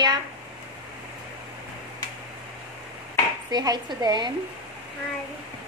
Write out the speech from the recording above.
Say hi to them. Hi.